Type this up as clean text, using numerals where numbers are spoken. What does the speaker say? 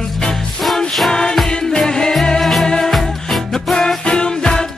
Sunshine in their hair, the perfume that.